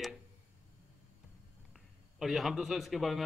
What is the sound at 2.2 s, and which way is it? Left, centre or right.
A man's voice, centre.